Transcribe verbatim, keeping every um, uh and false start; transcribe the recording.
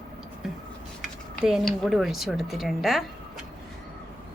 തേനും കൂടി ഒഴിച്ചു കൊടുത്തിട്ടുണ്ട്.